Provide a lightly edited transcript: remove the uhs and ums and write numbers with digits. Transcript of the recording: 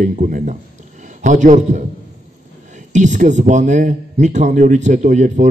Չէինք ունենա։ Հաջորդը, ի սկզբանե մի քանի օրից հետո, երբ որ